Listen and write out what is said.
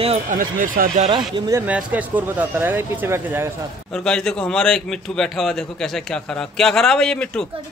और अनस मेरे साथ जा रहा है, ये मुझे मैच का स्कोर बताता रहेगा, ये पीछे बैठ के जाएगा साथ। और गाइस देखो हमारा एक मिट्ठू बैठा हुआ, देखो कैसा क्या खराब है ये मिट्ठू।